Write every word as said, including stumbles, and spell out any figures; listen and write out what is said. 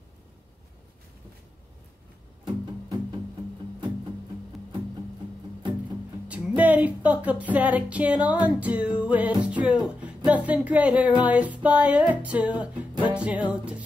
Too many fuck-ups that I can't undo, it's true. Nothing greater I aspire to, but you.